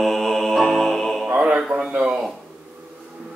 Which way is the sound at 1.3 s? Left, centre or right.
Right.